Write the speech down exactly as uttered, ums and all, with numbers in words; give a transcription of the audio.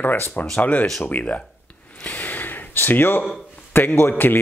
Responsable de su vida. Si yo tengo equilibrio,